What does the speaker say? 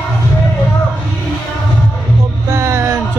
او بھین۔